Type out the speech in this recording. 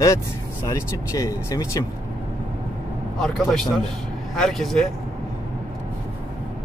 Evet Salih'cim, Semih'cim. Arkadaşlar, herkese.